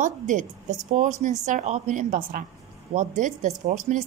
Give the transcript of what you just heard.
What did the sports minister open in Basra? What did the sports minister